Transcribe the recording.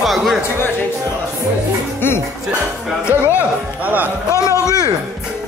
Bagulho. Chegou? Olha lá. Ô, meu filho.